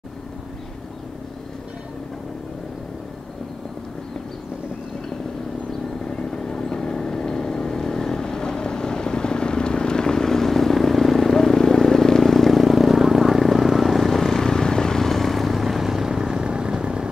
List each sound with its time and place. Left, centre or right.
6.0 s vehicle: left; by 17.1 s right